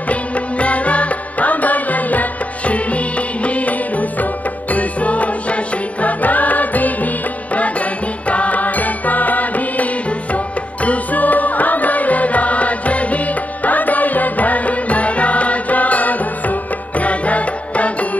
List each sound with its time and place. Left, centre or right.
0.1 s music: left
4.7 s music: left
8.3 s music: left